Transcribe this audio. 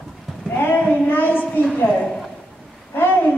Very nice, Peter. Very.